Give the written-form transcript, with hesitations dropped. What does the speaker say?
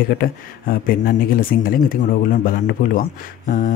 එකට පෙන්වන්නේ කියලා සිංහලෙන්. ඉතින් ඔයගොල්ලන්ට බලන්න පුළුවන්.